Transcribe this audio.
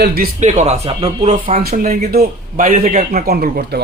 Display করা আছে, আপনার পুরো ফাংশনটাই কিন্তু বাইরে থেকে আপনার কন্ট্রোল করতে পারবেন।